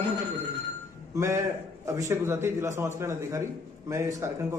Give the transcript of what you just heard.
मैं अभिषेक गुजराती, जिला समाज कल्याण अधिकारी, मैं इस कार्यक्रम का।